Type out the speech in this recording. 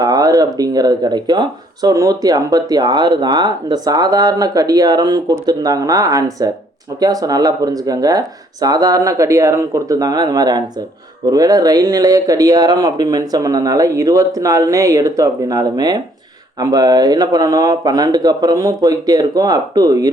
6 அப்படிங்கிறது கிடைக்கும். ஸோ 156 தான். இந்த சாதாரண கடிகாரம்னு கொடுத்துருந்தாங்கன்னா answer. Okay, so நல்லா புரிஞ்சுக்கோங்க. சாதாரண கடிகாரம்னு கொடுத்துருந்தாங்கன்னா இந்த மாதிரி ஆன்சர். ஒருவேளை ரயில் நிலைய கடிகாரம் அப்படி மென்ஷன் பண்ணனால 24னே எடுத்தோம் அப்படின்னாலுமே நம்ம என்ன பண்ணணும், 12க்கு அப்புறமும் போய்கிட்டே இருக்கும். Up to